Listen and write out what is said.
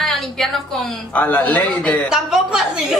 A limpiarnos con... A la ley de... Tampoco así.